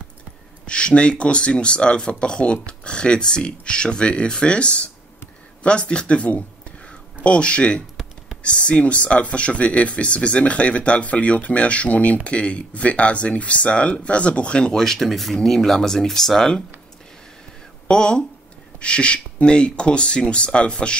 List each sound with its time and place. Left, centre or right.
0.7 s speech: left
17.8 s speech: centre